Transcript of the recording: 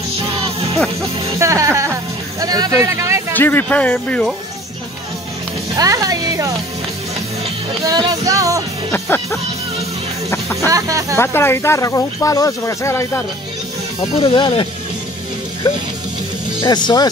No te va a pegar la cabeza. GBP en vivo. ¡Ay, hijo! ¡Eso no los ojos! Falta la guitarra, coge un palo eso para que sea la guitarra. Apúrate, dale. Eso es.